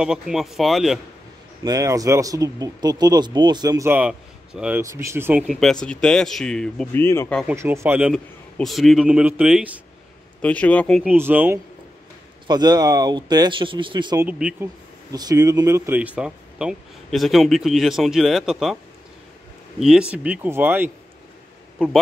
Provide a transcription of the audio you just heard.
Tava com uma falha, né? As velas todas boas, fizemos a substituição com peça de teste, bobina, o carro continuou falhando o cilindro número 3. Então a gente chegou na conclusão de fazer o teste e a substituição do bico do cilindro número 3, tá? Então, esse aqui é um bico de injeção direta, tá? E esse bico vai por baixo.